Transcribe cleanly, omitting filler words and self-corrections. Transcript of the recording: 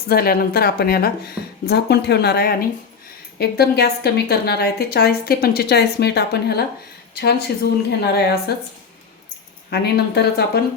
झाल्यानंतर आपण याला झाकून ठेवणार आहे आणि एकदम गॅस कमी करणार आहे. ते 40 ते 45 मिनिट आपण ह्याला छान शिजवून घेणार आहे असंच, आणि नंतरच आपण.